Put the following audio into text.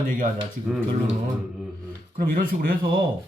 얘기 아니야 지금 결론은. 그럼 이런 식으로 해서.